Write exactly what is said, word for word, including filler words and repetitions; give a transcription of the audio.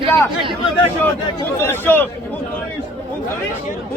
উনচল্লিশশো, উনচল্লিশ, উনচল্লিশ।